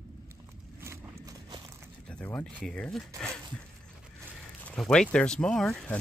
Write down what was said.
Another one here. But wait, there's more.